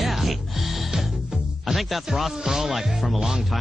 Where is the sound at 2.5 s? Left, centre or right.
Centre.